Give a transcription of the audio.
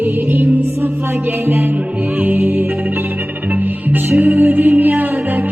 İnsafa gelendir. Şu dünyada.